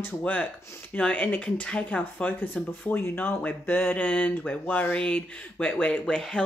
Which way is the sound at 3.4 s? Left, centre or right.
Left.